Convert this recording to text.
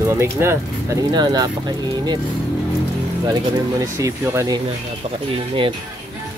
Lumamig na. Kanina, napakainit. Galing kami munisipyo kanina, napakainit.